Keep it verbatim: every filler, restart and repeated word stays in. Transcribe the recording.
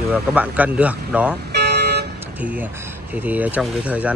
Và các bạn cần được đó. Thì thì thì trong cái thời gian.